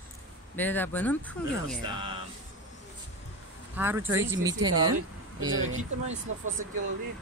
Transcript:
내려다보는 풍경이에요. 바로 저희 집 밑에는 예. Aqui também, se não fosse aquele ali.